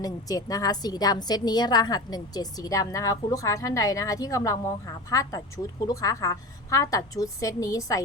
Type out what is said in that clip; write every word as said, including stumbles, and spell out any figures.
สิบเจ็ด นะคะ สีดำเซตนี้รหัส สิบเจ็ด สีดำนะคะ คุณลูกค้าท่านใดนะคะ ที่กำลังมองหาผ้าตัดชุด คุณลูกค้าคะผ้าตัดชุดเซตนี้ใส่